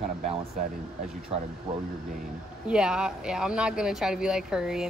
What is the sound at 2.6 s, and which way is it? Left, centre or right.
Speech, centre.